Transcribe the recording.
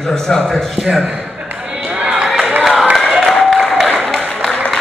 Our South Texas champion.